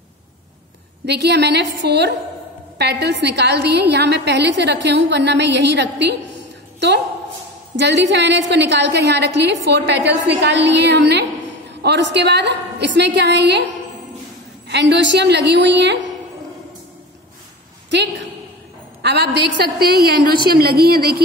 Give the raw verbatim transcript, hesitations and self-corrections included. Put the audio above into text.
देखिए मैंने four petals निकाल दिए, यहाँ मैं पहले से रखे हूं वरना मैं यहीं रखती, तो जल्दी से मैंने इसको निकाल कर यहाँ रख लिए। फोर पेटल्स निकाल लिए हैं हमने। और उसके बाद इसमें क्या है, ये एंडोशियम लगी हुई है, ठीक। अब आप देख सकते हैं ये एंडोशियम लगी है, देखिए।